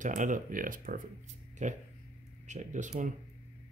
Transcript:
Tighten it up. Yeah, it's perfect. Okay, check this one.